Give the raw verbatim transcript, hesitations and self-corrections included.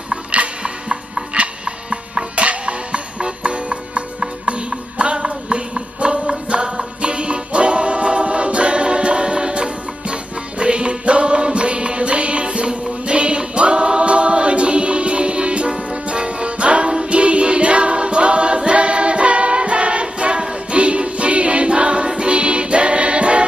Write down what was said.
Їхали козаки полем, притомились у них коні, а біля озерця дівчина.